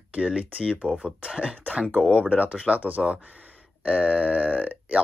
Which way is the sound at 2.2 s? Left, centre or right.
Right.